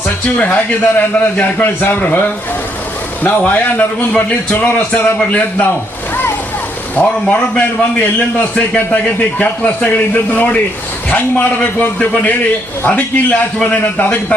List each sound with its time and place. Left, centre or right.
0.3 s a man's voice: left
6.9 s a man's voice: left